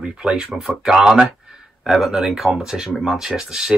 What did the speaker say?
Replacement for Garner. Everton are in competition with Manchester City.